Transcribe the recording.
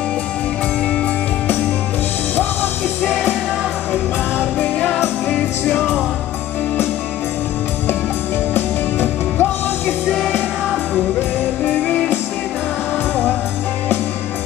Como quisiera calmar mi aflicción. Como quisiera poder vivir sin agua.